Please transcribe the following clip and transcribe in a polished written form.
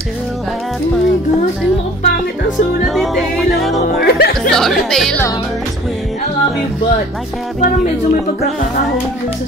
Oh my gosh, ang mukhang pangit ang sulat ni Taylor. Sorry, Taylor. I love you, but parang medyo may pagkakakahog dun sa